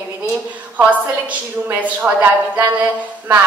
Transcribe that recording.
می‌بینیم حاصل کیلومترها دویدن.